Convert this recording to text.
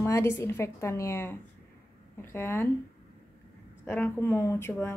Disinfektannya, ya kan. Sekarang aku mau coba.